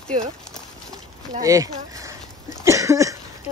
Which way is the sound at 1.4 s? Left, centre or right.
Centre.